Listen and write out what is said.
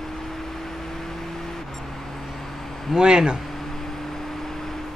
Bueno.